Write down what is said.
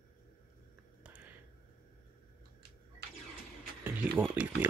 And he won't leave me